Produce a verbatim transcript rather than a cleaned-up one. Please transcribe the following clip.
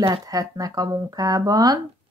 Születhetnek a munkában.